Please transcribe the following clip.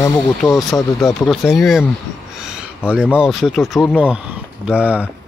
Ne mogu to sad da procenjujem, ali je malo sve to čudno da.